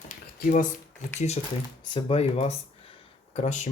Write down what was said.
Хотів вас потішити, себе і вас кращим.